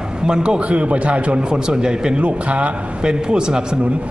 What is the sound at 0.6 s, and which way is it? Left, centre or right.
Speech, right.